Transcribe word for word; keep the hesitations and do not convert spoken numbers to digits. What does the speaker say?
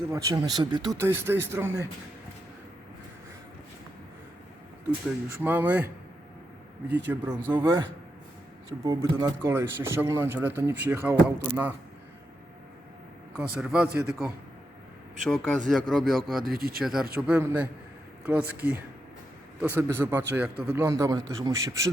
Zobaczymy sobie tutaj z tej strony. Tutaj już mamy. Widzicie, brązowe. Trzeba byłoby to nadkole jeszcze ściągnąć, ale to nie przyjechało auto na konserwację, tylko przy okazji jak robię akurat, widzicie, tarczobębny, klocki, to sobie zobaczę, jak to wygląda, może też komuś się przyda.